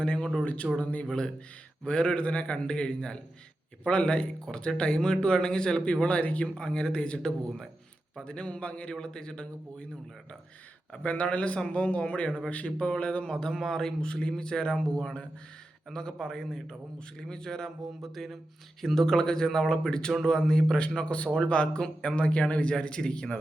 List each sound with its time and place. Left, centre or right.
0.0 s a sound: left
0.4 s a man's voice: left
1.0 s a man's voice: centre
6.5 s a man's voice: left
9.0 s a man's voice: centre
11.0 s a man's voice: left
13.2 s a man's voice: centre